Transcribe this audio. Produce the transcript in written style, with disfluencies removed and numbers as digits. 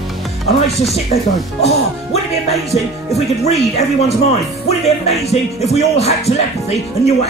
And I used to sit there going, oh, wouldn't it be amazing if we could read everyone's mind? Wouldn't it be amazing if we all had telepathy and knew what